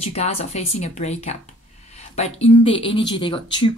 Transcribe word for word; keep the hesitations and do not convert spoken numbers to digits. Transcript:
You guys are facing a breakup. But in their energy, they got two.